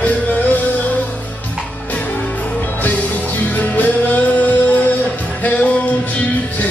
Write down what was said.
River. Take me to the river. Hey, won't you take